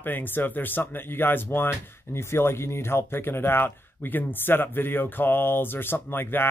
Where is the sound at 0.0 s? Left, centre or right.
Left.